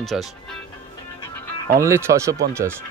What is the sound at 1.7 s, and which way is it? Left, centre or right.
Speech, centre.